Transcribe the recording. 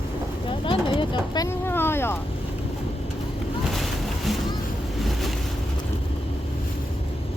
Cov dawb ntawd yog cov peeb ho yom.